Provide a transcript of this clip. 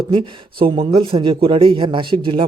पत्नी सौ मंगल संजय कुराडे ह्या नाशिक जिल्हा.